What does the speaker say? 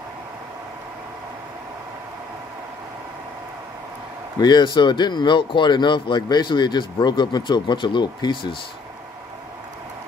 But yeah, so it didn't melt quite enough. Like basically it just broke up into a bunch of little pieces.